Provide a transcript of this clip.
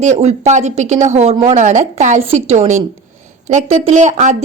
ഉൽപ്പാദിപ്പിക്കുന്ന ഹോർമോണാണ് കാൽസിറ്റോണിൻ. രക്തത്തിലെ